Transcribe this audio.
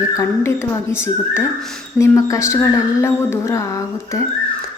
ಖಂಡಿತವಾಗಿ ಸಿಗುತ್ತೆ. ನಿಮ್ಮ ಕಷ್ಟಗಳೆಲ್ಲವೂ ದೂರ ಆಗುತ್ತೆ.